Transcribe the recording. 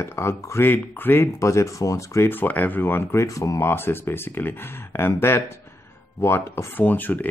Are great, great budget phones, great for everyone, great for masses basically. And that what a phone should